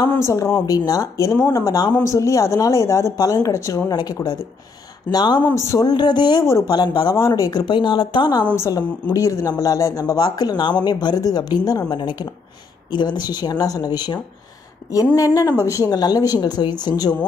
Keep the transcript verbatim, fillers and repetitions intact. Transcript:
நாமம் சொல்கிறோம் அப்படின்னா என்னமோ நம்ம நாமம் சொல்லி அதனால் ஏதாவது பலன் கிடச்சிரும்னு நினைக்கக்கூடாது. நாமம் சொல்கிறதே ஒரு பலன், பகவானுடைய கிருப்பையினால தான் நாமம் சொல்ல முடியுறது நம்மளால், நம்ம வாக்கில் நாமமே வருது அப்படின்னு தான் நம்ம நினைக்கணும். இது வந்து ஸ்ரீ ஸ்ரீ அண்ணா சொன்ன விஷயம். என்னென்ன நம்ம விஷயங்கள் நல்ல விஷயங்கள் சொ செஞ்சோமோ.